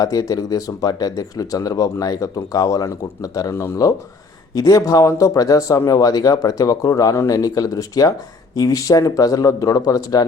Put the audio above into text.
జాతీయ తెలుగుదేశం పార్టీ అధ్యక్షులు చంద్రబాబు నాయకత్వం కావాలనుకుంటున్న తరుణంలో ఇదే భావంతో ప్రజాస్వామ్యవాదిగా ప్రతి ఒక్కరూ రానున్న ఎన్నికల దృష్ట్యా ఈ విషయాన్ని ప్రజల్లో దృఢపరచడానికి.